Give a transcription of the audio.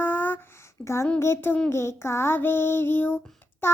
Gange Tunge ಕಾವೇರಿಯು.